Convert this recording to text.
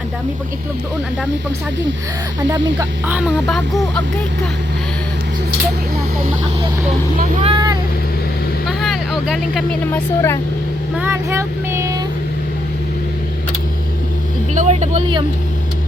Ang dami pang itlog doon, ang dami pang saging. Ang daming mga bago, agay ka. Sus, dali na kay maakyat ko. Mahal. Mahal. Oh, galing kami ng Masura. Mahal, help me. Lower the volume.